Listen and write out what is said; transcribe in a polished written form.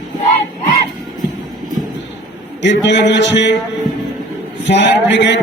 এরপরে রয়েছে fire brigade.